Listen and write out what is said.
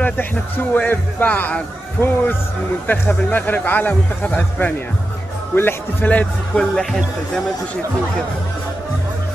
دلوقتي إحنا في سوق واقف بعد فوز منتخب المغرب على منتخب اسبانيا، والاحتفالات في كل حتة زي ما أنتم شايفين كده.